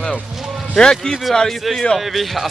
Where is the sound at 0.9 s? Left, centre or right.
Centre.